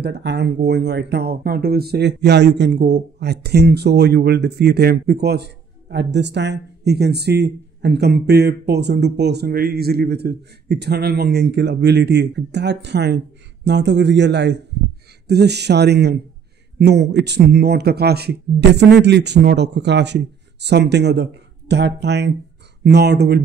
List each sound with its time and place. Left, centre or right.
0.0 s speech: right